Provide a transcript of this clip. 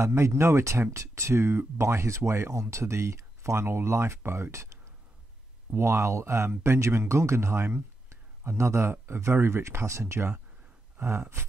Made no attempt to buy his way onto the final lifeboat, while Benjamin Guggenheim, another very rich passenger,